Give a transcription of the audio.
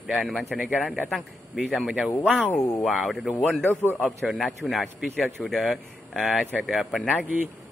Dan mancanegara datang bisa menjadi wow, the wonderful of the Natuna, special to the penagih.